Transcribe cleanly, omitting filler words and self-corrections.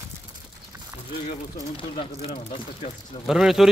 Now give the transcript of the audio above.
Bir joyga bo'lsa 14 dan qilib beraman, dastlabki ichida. 1 million.